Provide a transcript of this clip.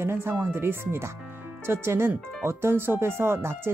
상황들이 있습니다. 첫째는 어떤 수업에서 낙제.